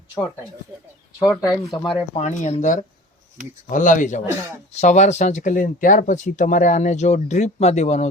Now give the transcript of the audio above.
6 time. 6 time તમારે પાણી અંદર હલાવી જવાનું, સવાર સાંજ કરીને. ત્યાર પછી તમારે આને જો ડ્રીપમાં દેવાનો.